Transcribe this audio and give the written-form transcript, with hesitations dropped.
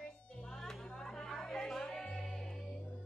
Happy Father's Day!